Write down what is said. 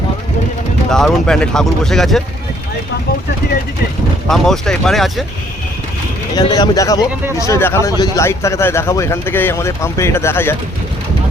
দারুণ প্যান্ডেল, ঠাকুর বসে গেছে। পাম্প হাউসটা এপারে আছে, এখান থেকে আমি দেখাবো নিশ্চয়ই, দেখানো যদি লাইট থাকে তাহলে দেখাবো। এখান থেকে আমাদের পাম্পে এটা দেখা যায়।